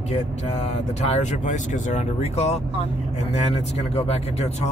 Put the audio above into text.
Get the tires replaced because they're under recall, and then it's going to go back into its home.